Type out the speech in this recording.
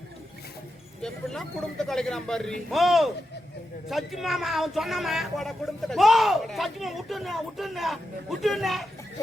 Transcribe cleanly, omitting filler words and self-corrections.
எப்படிலாம் குடும்பத்தை கலைக்கிறான் பாரு. ஓ சத்தி மாமா அவன் சொன்னாமா. போடா குடும்பத்தை. ஓ சத்தியமா விட்டுன்னு விட்டுன்னு விட்டுன்னு.